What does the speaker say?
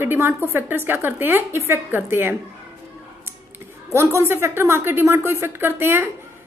Demand को factors क्या करते हैं? इफेक्ट करते हैं। कौन कौन से factor market demand को इफेक्ट करते हैं?